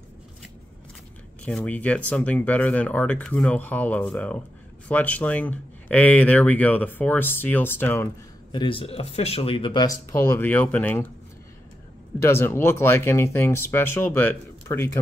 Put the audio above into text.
Can we get something better than Articuno Holo, though? Fletchling. Hey, there we go. The Forest Sealstone. That is officially the best pull of the opening. Doesn't look like anything special, but pretty